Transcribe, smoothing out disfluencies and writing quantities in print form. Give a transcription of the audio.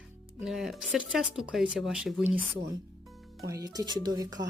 В серця стукаються ваші в унісон. Ой, які чудові карти.